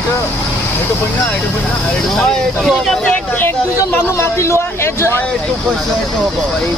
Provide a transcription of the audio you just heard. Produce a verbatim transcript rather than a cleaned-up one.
এইটো শূন্য, এইটো শূন্য আৰু এইটো চাৰি। ঠিক আছে, এক এক দুজন মানুহ মাতি লোৱা। একজন এইটো কৈছো, এইটো হ'ব।